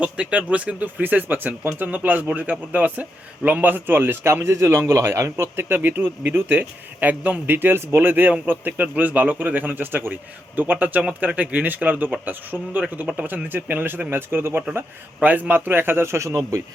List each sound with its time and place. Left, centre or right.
0.0 s a man's voice: centre; by 16.4 s right